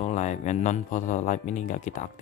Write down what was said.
Live, yang non photo live ini nggak kita aktifkan.